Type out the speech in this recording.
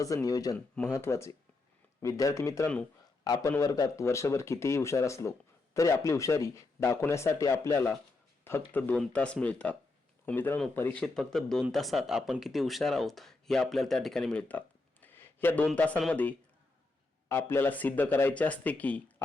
नियोजन महत्त्वाचे. विद्यार्थी मित्रांनो, आपण वर्गात वर्षभर कितीही हुशार असलो तरी आपली हुशारी दाखवण्यासाठी आपल्याला फक्त 2 तास मिळतात. हो मित्रांनो, परीक्षेत फक्त 2 तासात आपण किती हुशार आहोत हे आपल्याला त्या ठिकाणी मिळतात. या 2 तासांमध्ये आपल्याला सिद्ध करायचे असते की.